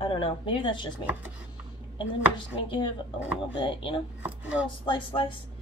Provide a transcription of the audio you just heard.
I don't know. Maybe that's just me. And then we're just going to give a little bit, you know, a little slice, slice.